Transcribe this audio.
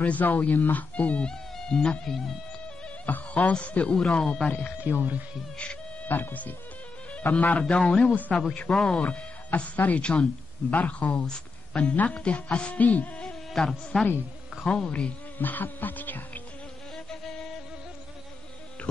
رضای محبوب نپیمود و خواست او را بر اختیار خویش برگزید و مردانه و سبکبار از سر جان برخاست و نقد هستی در سر کار محبت کرد.